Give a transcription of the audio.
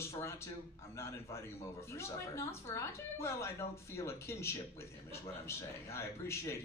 Nosferatu, I'm not inviting him over for supper. You don't like Nosferatu? Well, I don't feel a kinship with him, is what I'm saying. I appreciate